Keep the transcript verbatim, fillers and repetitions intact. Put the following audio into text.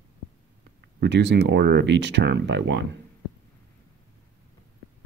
reducing the order of each term by one.